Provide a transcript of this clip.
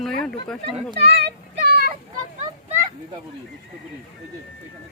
ঢোকা সম্ভব না।